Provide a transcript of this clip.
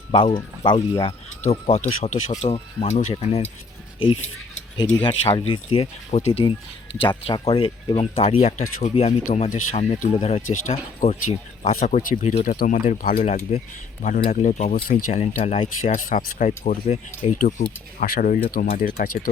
বাউরিয়া। তো কত শত শত মানুষ এখানে এই ফেরিঘাট সার্ভিস দিয়ে প্রতিদিন যাত্রা করে এবং তারই একটা ছবি আমি তোমাদের সামনে তুলে ধরার চেষ্টা করছি। আশা করছি ভিডিওটা তোমাদের ভালো লাগবে। ভালো লাগলে অবশ্যই চ্যানেলটা like, share, subscribe করবে, এইটুকু আশা রইল তোমাদের কাছে। তো।